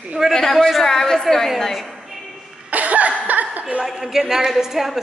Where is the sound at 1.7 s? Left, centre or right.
Centre.